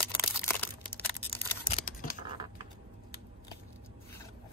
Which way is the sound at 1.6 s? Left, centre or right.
Centre.